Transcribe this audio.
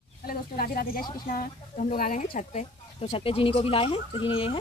Hello दोस्तों, राधे राधे, जय श्री कृष्णा। तो हम लोग आ गए हैं छत पे। तो छत पे जीनी को भी लाए हैं। तो जीनी ये है।